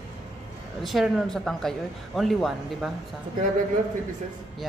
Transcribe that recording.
Share na lang sa tangkay. Oy. Only one, di ba? So can I have regular three pieces? Yeah.